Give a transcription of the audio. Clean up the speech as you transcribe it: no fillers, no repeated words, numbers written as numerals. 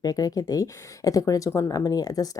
Bag রেখে দেই। এতে করে যখন মানে জাস্ট।